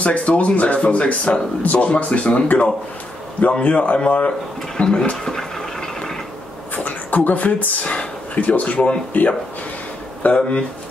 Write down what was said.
6 Dosen, 5, 6 Sorten. Geschmacksrichtungen. Genau. Wir haben hier einmal, Moment, Freunde, Coca Flitz, richtig ausgesprochen, ja.